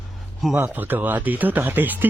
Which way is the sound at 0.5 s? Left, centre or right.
Right.